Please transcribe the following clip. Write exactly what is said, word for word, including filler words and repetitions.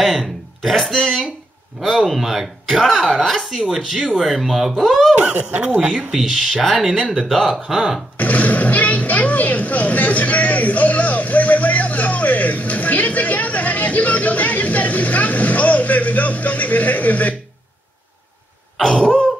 And Destiny? Oh my God, I see what you wearing, Mug. Ooh, ooh, you be shining in the dark, huh? It ain't that damn cold. What you mean? Hold up. Wait, wait, where y'all going? Get it together, honey. If you gonna do that, it better be something. Oh, baby, don't, don't leave me hanging, baby. Oh?